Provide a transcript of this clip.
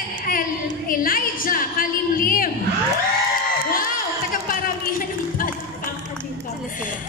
Elijah Calimlim. Wow! Taga-paramihan ng palakpakan dito.